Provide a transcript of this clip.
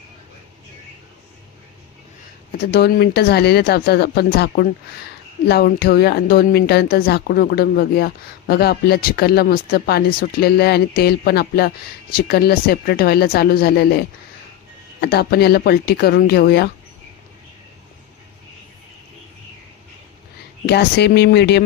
आता 2 मिनटं झालेले आहेत. आता आपण झाकून लावून ठेवूया आणि 2 मिनटानंतर झाकून उघडून बघूया. बघा, आपल्या चिकनला मस्त पाणी सुटलेलं आहे आणि तेल पण आपल्या चिकनला सेपरेट व्हायला चालू झालेलं आहे. आता आपण याला पलटी करून घेऊया. गॅस हे मी मीडियम.